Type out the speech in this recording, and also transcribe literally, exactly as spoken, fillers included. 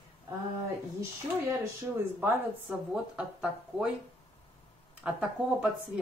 Еще я решила избавиться вот от такой, от такого подсветки.